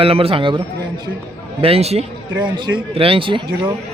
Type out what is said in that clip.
Number सांगा बरं. 83. 82. 83. 83. 0.